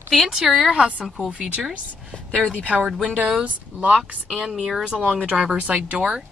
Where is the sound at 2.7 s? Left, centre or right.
Centre.